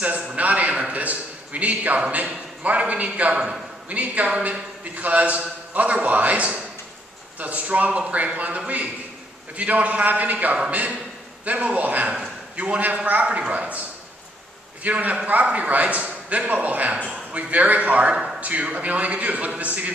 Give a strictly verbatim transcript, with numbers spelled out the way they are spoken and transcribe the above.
Says we're not anarchists, we need government. Why do we need government? We need government because otherwise the strong will prey upon the weak. If you don't have any government, then what will happen? You won't have property rights. If you don't have property rights, then what will happen? It will be very hard to, I mean, all you can do is look at the city of